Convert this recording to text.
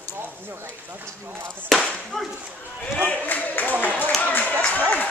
You know what I love to do now that I'm thinking of it? Best friend.